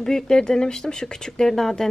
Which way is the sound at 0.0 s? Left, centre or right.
Centre.